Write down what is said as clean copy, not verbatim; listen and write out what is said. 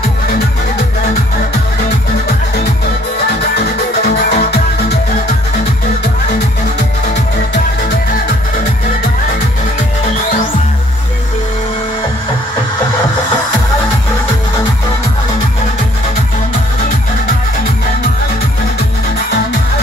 (no speech)